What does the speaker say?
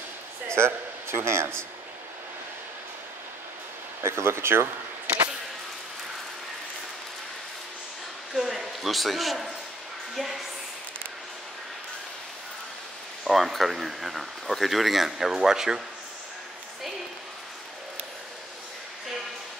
Sit. Sit. Two hands. Make her look at you. Good. Loose leash. Good. Yes. Oh, I'm cutting your head off. Okay, do it again. Ever watch you? Sadie. Sadie.